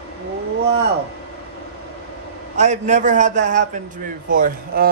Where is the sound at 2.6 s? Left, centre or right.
Right.